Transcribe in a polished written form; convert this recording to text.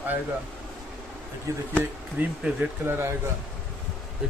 आएगा। एक ये देखिए क्रीम पे रेड कलर आएगा। एक।